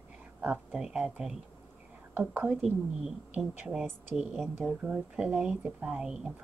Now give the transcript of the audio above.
of the elderly. Accordingly, interest in the role played by